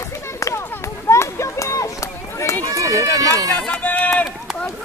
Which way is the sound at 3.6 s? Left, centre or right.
Left.